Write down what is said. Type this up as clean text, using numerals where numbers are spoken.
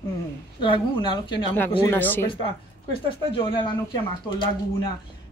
Laguna, lo chiamiamo così, vero? Laguna, Sì. Questa stagione l'hanno chiamato Laguna.